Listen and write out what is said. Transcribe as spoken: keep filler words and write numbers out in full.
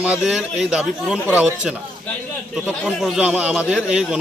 আমাদের এই দাবি পূরণ করা হচ্ছে না, ততক্ষণ পর্যন্ত আমাদের এই গণ।